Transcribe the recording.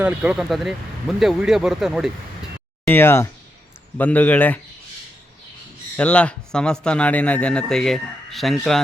ಕೇಳ್ಕೊತಾ ಇದ್ದೀನಿ. ಮುಂದೆ ವಿಡಿಯೋ ಬರುತ್ತೆ ನೋಡಿ. ಆತ್ಮೀಯ ಬಂಧುಗಳೇ, ಎಲ್ಲ ಸಮಸ್ತ ನಾಡಿನ ಜನತೆಗೆ ಸಂಕ್ರಾಂತಿ.